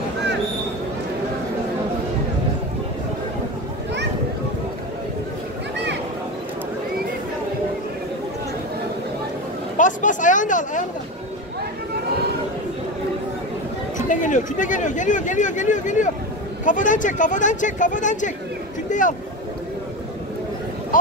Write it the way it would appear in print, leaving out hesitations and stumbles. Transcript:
Bas bas, ayağını al, ayağını al. Künde geliyor, künde geliyor, geliyor, geliyor, geliyor, geliyor. Kafadan çek, kafadan çek, kafadan çek. Kündeyi al.